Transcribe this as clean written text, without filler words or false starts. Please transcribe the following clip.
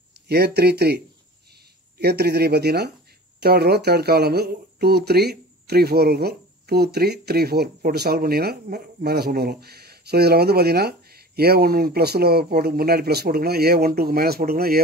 A33 A33 பார்த்தீங்கன்னா third row third column 2 3 3 4 இருக்கும். 2 3 3 4 போட்டு சால்வ் பண்ணிங்கன்னா -1 வரும். ஸோ இதில் வந்து பார்த்தீங்கன்னா A1 ப்ளஸில் போட்டு முன்னாடி ப்ளஸ் போட்டுக்கணும், A12க்கு மைனஸ் போட்டுக்கணும்.